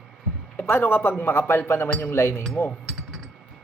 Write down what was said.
Eh paano kapag makapal pa naman yung lining mo?